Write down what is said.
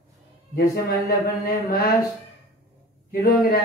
जैसे मान लिया अपन ने मास किलोग्राम।